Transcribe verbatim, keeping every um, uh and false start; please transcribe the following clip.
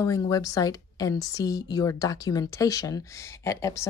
Website and see your documentation at Epson.